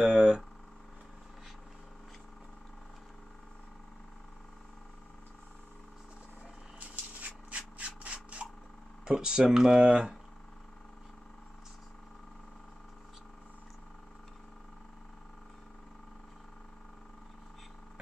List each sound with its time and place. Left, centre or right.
0.0 s speech: right
6.8 s a sound: right
9.1 s speech: centre